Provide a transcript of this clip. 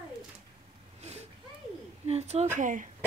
It's okay. That's okay.